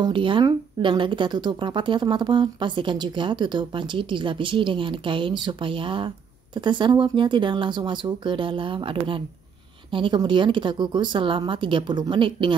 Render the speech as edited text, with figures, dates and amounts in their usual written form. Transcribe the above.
Kemudian dangdang kita tutup rapat ya teman-teman. Pastikan juga tutup panci dilapisi dengan kain supaya tetesan uapnya tidak langsung masuk ke dalam adonan. Nah, ini kemudian kita kukus selama 30 menit dengan